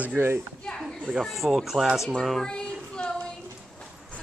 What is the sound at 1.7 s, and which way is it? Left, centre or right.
Speech, centre.